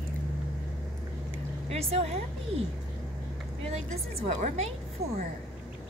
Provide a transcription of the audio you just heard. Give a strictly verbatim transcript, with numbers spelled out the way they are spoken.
They're so happy. They're like, this is what we're made for.